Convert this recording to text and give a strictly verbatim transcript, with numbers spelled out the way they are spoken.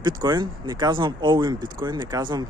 Биткоин. Не казвам all in биткоин, не казвам.